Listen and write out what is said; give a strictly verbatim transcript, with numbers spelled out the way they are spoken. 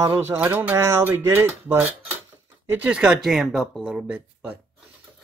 Models. I don't know how they did it, but it just got jammed up a little bit. But.